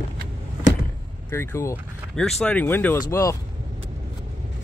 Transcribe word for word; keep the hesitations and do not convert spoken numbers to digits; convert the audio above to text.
Very cool. Rear sliding window as well.